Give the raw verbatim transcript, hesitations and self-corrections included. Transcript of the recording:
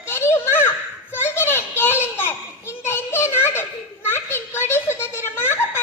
தெரியுமா? சொல்கிறேன், கேளுங்கள். இந்த இந்திய நாடு நாட்டின் கொடி சுதந்திரமாக.